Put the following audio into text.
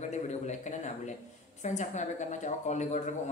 कर दे, वीडियो को लाइक करना ना भूलें। फ्रेंड्स, आपको यहाँ पे करना क्या होगा, कॉल रिकॉर्डर को।